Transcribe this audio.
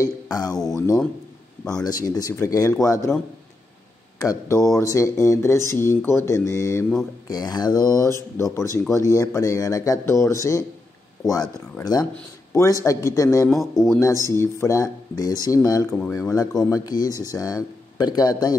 A 1, bajo la siguiente cifra que es el 4. 14 entre 5 tenemos que es a 2, 2 por 5, 10, para llegar a 14, 4, ¿verdad? Pues aquí tenemos una cifra decimal, como vemos la coma aquí, si se percatan.